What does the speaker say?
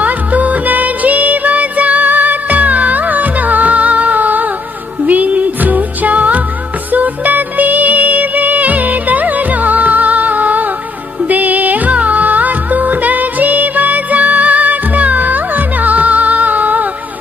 जीव जाताना विंचूच्या सुटती वेदना, देहातून जीव जाताना.